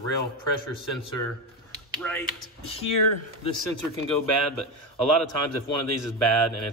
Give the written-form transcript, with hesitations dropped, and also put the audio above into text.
Rail pressure sensor right here. This sensor can go bad, but a lot of times if one of these is bad and